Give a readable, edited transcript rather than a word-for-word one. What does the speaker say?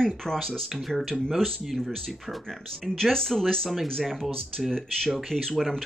Process compared to most university programs. And just to list some examples to showcase what I'm